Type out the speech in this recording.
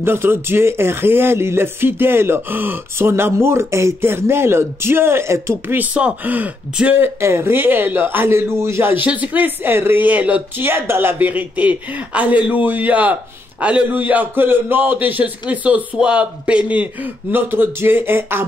Notre Dieu est réel, il est fidèle. Son amour est éternel. Dieu est tout-puissant. Dieu est réel. Alléluia. Jésus-Christ est réel. Tu es dans la vérité. Alléluia. Alléluia. Que le nom de Jésus-Christ soit béni. Notre Dieu est amour.